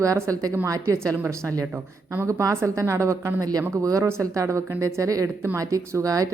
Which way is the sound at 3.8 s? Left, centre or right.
Right.